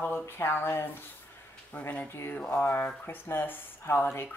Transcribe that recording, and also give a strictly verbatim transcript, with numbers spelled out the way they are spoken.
Envelope challenge. We're gonna do our Christmas holiday.